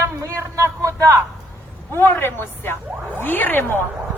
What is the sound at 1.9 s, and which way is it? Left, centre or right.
A man's voice, left.